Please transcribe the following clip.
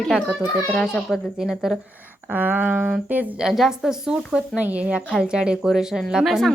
टाकत होते. तर अशा पद्धतीनं तर ते जास्त सूट होत नाही आहे ह्या खालच्या डेकोरेशनला पण.